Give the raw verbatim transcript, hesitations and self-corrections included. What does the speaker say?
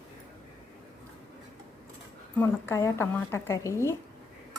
ములక్కాయ టమాటా కర్రీ.